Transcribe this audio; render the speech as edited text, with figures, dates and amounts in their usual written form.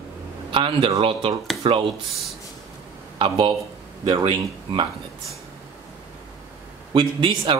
And the rotor floats above the ring magnet. With this